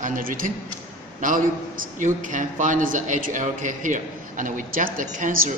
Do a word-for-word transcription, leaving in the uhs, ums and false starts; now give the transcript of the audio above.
And return. Now you, you can find the H L K here, and we just cancel.